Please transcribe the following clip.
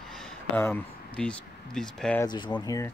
These pads, there's one here.